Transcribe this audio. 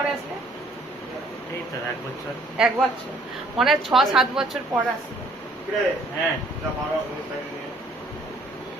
আসলে? এই তো এক বছর। এক বছর, মানে 6-7 বছর পর আসলে। হ্যাঁ।